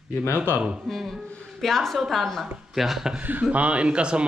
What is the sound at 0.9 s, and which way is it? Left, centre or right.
A woman's voice, centre.